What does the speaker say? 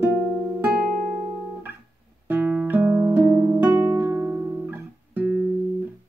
(no speech)